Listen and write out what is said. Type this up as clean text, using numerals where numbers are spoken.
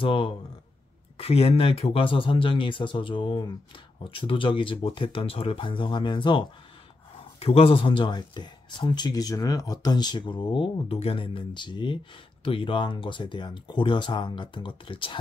그래서 그 옛날 교과서 선정에 있어서 좀 주도적이지 못했던 저를 반성하면서 교과서 선정할 때 성취 기준을 어떤 식으로 녹여냈는지, 또 이러한 것에 대한 고려사항 같은 것들을 잘